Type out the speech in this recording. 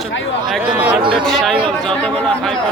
একদম 100 সাইওয়াল, যাতে মানে হাই।